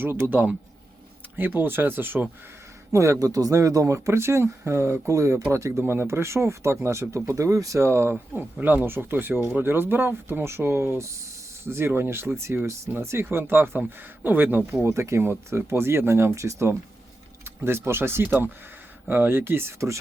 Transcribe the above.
Додам. І виходить, що, ну, якби то з невідомих причин, коли апаратик до мене прийшов, так начебто подивився, ну, глянув, що хтось його вроді розбирав, тому що зірвані шлиці ось на цих винтах, там, ну, видно по таким от по з'єднанням, чисто десь по шасі, там якісь втручання.